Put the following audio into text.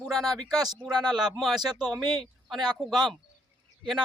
પુરાના વિકાસ પુરાના લાભમાં હશે તો અમે અને આખું ગામ એના.